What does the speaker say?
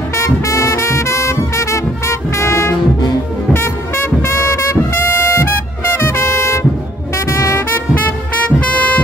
(no speech)